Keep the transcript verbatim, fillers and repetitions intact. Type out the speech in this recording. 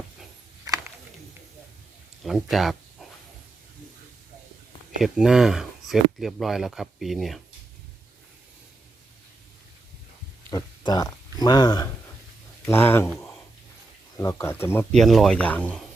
หลังจาก เฮ็ดหน้าเสร็จเรียบร้อยแล้วครับ ปีเนี่ย ก็จะมา ล่าง แล้วก็จะมาเปลี่ยนรอยยาง